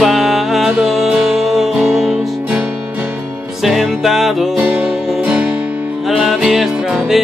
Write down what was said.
Sentado a la diestra de